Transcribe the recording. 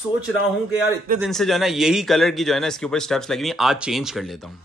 सोच रहा हूँ कि यार इतने दिन से जो है ना यही कलर की जो है ना इसके ऊपर स्टेप्स लगी हुई, आज चेंज कर लेता हूँ।